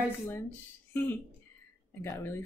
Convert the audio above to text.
Lunch. I got really